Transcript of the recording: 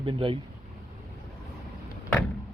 बिन राहील.